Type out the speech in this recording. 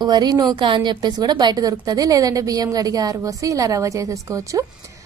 వరి నూక అని చెప్పేసి కూడా బయట దొరుకుతుంది. లేదంటే బియ్యం కడిగి ఆరబోసి ఇలా రవ్వ చేసేసుకోవచ్చు.